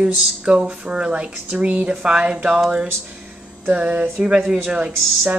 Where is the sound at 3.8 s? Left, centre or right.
Right.